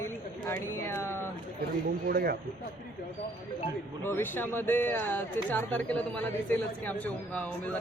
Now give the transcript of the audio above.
आणि भविष्यामध्ये ते 4 तारखेला तुम्हाला दिसेलच की आमचे उमेदवार.